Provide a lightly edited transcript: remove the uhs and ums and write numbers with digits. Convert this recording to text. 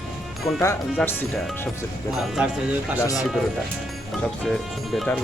কোনটা? জার্সিটা সবচেয়ে better. Jersey গরুটা সবচেয়ে বেটার।